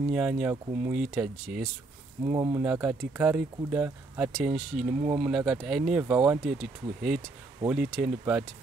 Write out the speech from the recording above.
Nyanya kumuita Jesu. Mumwe munhu akati kari kuda attention. Mumwe munhu akati, "I never wanted to hate Holy Ten, but."